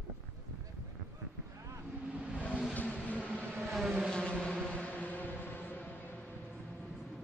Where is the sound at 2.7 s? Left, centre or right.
Left.